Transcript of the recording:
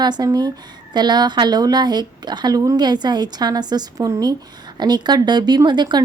असं मी त्याला हलवलं आहे, हलवून घ्यायचं आहे छान असं स्पूननी आणि एका डबीमध्ये.